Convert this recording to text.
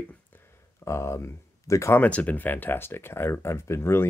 The comments have been fantastic. I've been really